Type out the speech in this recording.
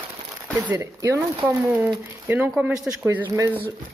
Quer dizer, eu não como estas coisas, mas